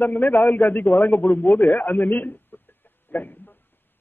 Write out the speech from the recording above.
தண்டனை ராகுல் காந்திக்கு வழங்கப்படும் போது அந்த நீதி.